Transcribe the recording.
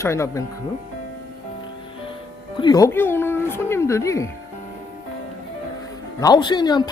차이나 뱅크. 그리고 여기 오는 손님들이 라오스인이 한